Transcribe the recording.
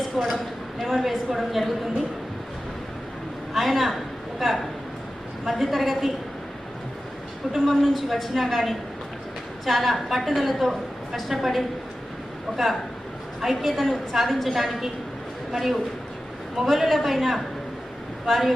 వేసుకోవడం, నెమరు వేసుకోవడం జరుగుతుంది. ఆయన ఒక మధ్యతరగతి కుటుంబం నుంచి వచ్చినా కానీ చాలా పట్టుదలతో కష్టపడి ఒక ఐక్యతను సాధించడానికి మరియు మొఘలుల పైన వారి.